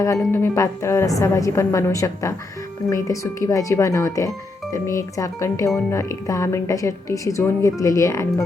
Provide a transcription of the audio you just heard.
घालून तुम्ही पातळ रस्सा भाजी पण बनवू शकता, पण मी इथे सुकी भाजी बनवते. तर मी एक झाकण ठेवून एक 10 मिनटासाठी शिजवून घेतलेली आहे आणि मग.